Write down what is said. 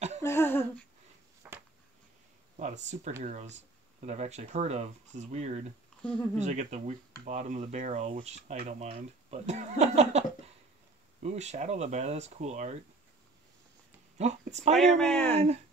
A lot of superheroes that I've actually heard of. This is weird. Usually I get the bottom of the barrel, which I don't mind. But ooh, Shadow the Bat, that's cool art. Oh, it's Spider-Man!